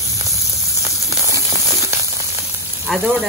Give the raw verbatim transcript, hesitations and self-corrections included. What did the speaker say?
அதோட.